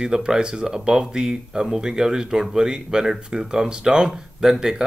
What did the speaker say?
The price is above the moving average, don't worry. When it comes down, then take a